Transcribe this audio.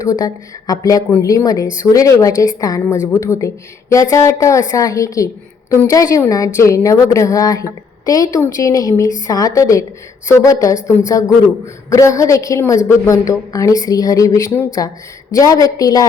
होतात. आपल्या कुंडलीमध्ये सूर्यदेवाचे स्थान मजबूत होते. याचा अर्थ असा आहे की तुमच्या जीवनात जे नवग्रह आहेत ते तुमची नेहमी साथ देत, सोबतच तुमचा गुरु ग्रह देखील मजबूत बनतो आणि श्रीहरी विष्णूंचा ज्या व्यक्तीला.